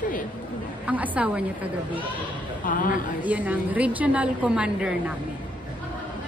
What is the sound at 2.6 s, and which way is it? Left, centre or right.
Speech, left.